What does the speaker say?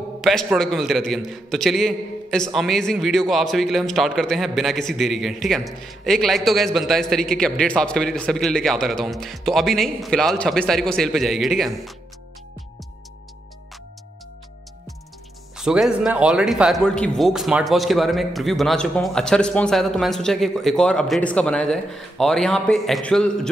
Best product में मिलती रहती है। तो चलिए इस अमेजिंग वीडियो को आप सभी के लिए हम स्टार्ट करते हैं बिना किसी देरी के, ठीक है। एक लाइक तो गाइस बनता है, इस तरीके के अपडेट्स आप सभी के लिए लेके आता रहता हूँ। तो अभी नहीं, फिलहाल 26 तारीख को सेल पे जाएगी, ठीक है। सो गाइस, मैं ऑलरेडी फायरबोल्ट की वोक स्मार्ट वॉच के बारे में एक प्रीव्यू बना चुका हूँ। अच्छा रिस्पॉन्स आया था तो मैंने सोचा कि एक और अपडेट इसका बनाया जाए। और यहाँ पे एक्चुअल जो